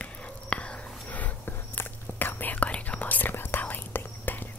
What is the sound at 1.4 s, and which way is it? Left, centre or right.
Whispering, left.